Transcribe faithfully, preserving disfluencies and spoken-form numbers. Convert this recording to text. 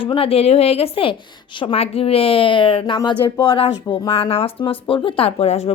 না, দেরি হয়ে গেছে, মাগরিবের নামাজের পর আসবো, মা নামাজ টামাজ পড়বে তারপরে আসবো।